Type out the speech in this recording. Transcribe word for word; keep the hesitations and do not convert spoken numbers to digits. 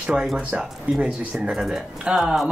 人はいました？イメージしてる中で。ああ。